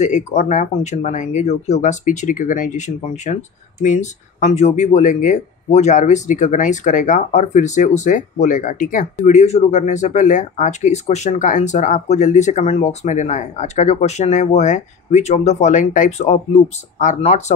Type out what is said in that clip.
एक और नया फंक्शन बनाएंगे जो कि होगा speech recognition function. Means हम जो भी बोलेंगे वो जार्विस रिकॉग्नाइज करेगा और फिर से उसे बोलेगा। ठीक है, वीडियो शुरू करने से पहले आज के इस क्वेश्चन का आंसर आपको जल्दी से कमेंट बॉक्स में देना है। आज का जो क्वेश्चन है वो है which of the following types of loops are not.